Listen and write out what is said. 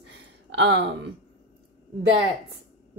That